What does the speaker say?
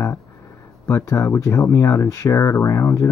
But would you help me out and share it around?